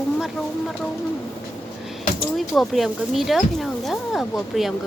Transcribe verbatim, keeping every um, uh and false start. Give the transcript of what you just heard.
มมารุมมารุม อุ้ยบัวเปรียมก็มีเด้อพี่น้องเด้อบัวเปรียมก็